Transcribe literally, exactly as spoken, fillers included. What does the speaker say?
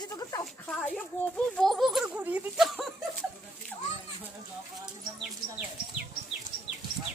তোকে খাইয়ে বোবো বোবো করে ঘুরিয়ে দিত।